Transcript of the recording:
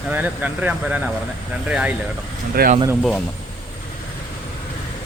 ഏതായാലും 2:30 ആകുമ്പോൾ വരാനാണ് പറഞ്ഞത്. 2:30 ആയില്ല കേട്ടോ, 2:30 ആവുന്നതിന് മുമ്പ് വന്നു.